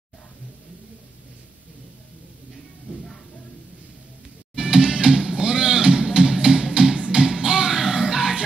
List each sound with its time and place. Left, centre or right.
4.6 s music: right; by 8.4 s centre